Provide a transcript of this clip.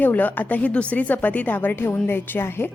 ठेवलं. आता ही दुसरी चपाती त्यावर ठेवून द्यायची आहे.